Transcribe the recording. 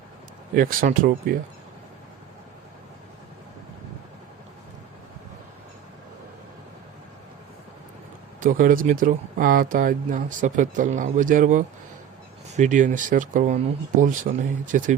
61 રૂપિયા. તો ખેડૂત મિત્રો, આ હતા આજના સફેદ તલના બજાર ભાવ. વિડીયોને શેર કરવાનું ભૂલશો નહીં, જેથી.